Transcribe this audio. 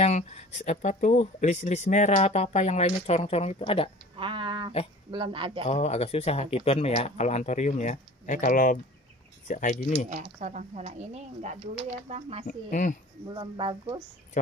Yang apa tuh list-list merah atau apa yang lainnya corong-corong itu ada? Belum ada. Oh, agak susah gituan ya kalau antorium ya. Kalau kayak gini. Ya, corong-corong ini enggak dulu ya, Bang, masih belum bagus.